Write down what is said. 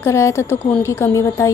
कराया था तो खून की कमी बताई।